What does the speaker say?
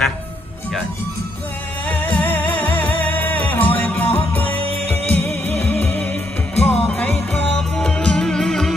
Ha. Rồi. Hỏi có cây khóc.